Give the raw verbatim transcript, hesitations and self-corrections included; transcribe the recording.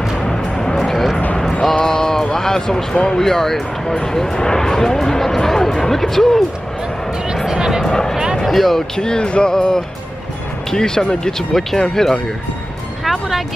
Okay. Um, I had so much fun. We are in Target. See, I wasn't about to go. Look at you. You didn't see how they were driving? Yo, Key is uh, Key's trying to get your boy Cam hit out here. How would I get?